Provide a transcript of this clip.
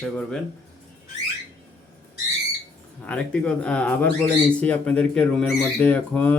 করবেন। আরেকটি কথা আবার বলে নিচ্ছি আপনাদেরকে, রুমের মধ্যে এখন।